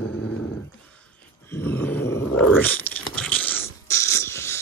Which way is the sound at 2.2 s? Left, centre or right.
Left.